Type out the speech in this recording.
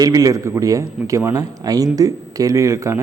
கேள்வியில் இருக்கக்கூடிய முக்கியமான 5 கேள்விகளுக்கான.